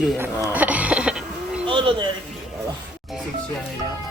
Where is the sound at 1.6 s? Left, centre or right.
Centre.